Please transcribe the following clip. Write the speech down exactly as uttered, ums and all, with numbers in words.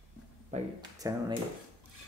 Para que sean ellos.